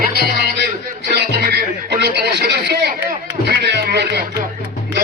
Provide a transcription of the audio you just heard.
বর্তমান আমাদের জেলা কমিটির অন্যতম সদস্য রজক।